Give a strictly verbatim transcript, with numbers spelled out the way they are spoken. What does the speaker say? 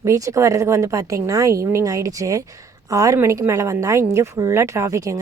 பீச்சுக்கு வர்றதுக்கு வந்து பார்த்திங்கன்னா ஈவினிங் ஆயிடுச்சு. ஆறு மணிக்கு மேலே வந்தால் இங்கே ஃபுல்லாக டிராஃபிக்குங்க.